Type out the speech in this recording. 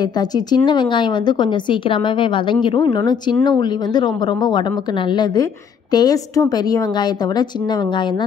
சேர்த்தாச்சு. சின்ன வெங்காயம் வந்து கொஞ்சம் சீக்கிரமாகவே வதங்கிரும். இன்னொன்று சின்ன உள்ளி வந்து ரொம்ப ரொம்ப உடம்புக்கு நல்லது. டேஸ்ட்டும் பெரிய வெங்காயத்தை விட சின்ன வெங்காயம் தான்.